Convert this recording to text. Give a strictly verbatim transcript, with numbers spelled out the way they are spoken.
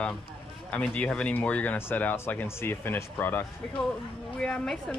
Um, I mean, do you have any more you're gonna set out so I can see a finished product? Because we are making.